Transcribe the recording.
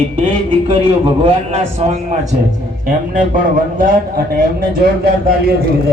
બે દીકરીઓ ભગવાનના સોંગમાં છે, એમને પણ વંદન અને એમને જોરદાર તાલીઓથી.